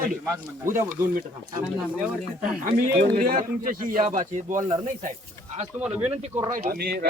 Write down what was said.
उद्या 2 मिनिटं थांब. आम्ही उद्या तुमच्याशी या भाषेत बोलणार नाही साहेब. आज तुम्हाला विनंती करू राहिलो.